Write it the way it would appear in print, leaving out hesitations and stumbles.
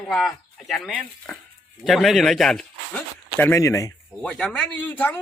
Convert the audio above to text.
ว่าอาจารย์แม่น อาจารย์แม่นอยู่ไหนอาจารย์ อาจารย์แม่นอยู่ไหน โอ้อาจารย์แม่นอยู่ทาง